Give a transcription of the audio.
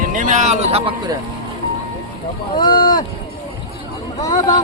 নেমে আলো ঝাপাক করে।